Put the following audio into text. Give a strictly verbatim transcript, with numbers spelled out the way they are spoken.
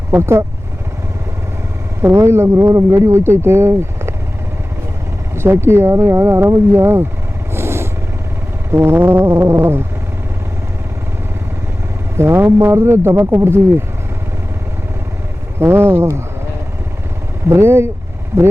ಪಕ್ಕ. ಪರವಾಗಿಲ್ಲ ಗುರು, ನಮ್ಮ ಗಾಡಿ ಹೋಯ್ತೈತೆ. ಶಾಕಿ, ಯಾರು ಯಾರು ಆರಾಮಾಗಿದ್ಯಾ? ಯಾವ ಮಾಡಿದ್ರೆ ದಬಾಕೊಂಡ್ಬಿಡ್ತೀವಿ. ಹಾಂ, ಬ್ರೇಕ್.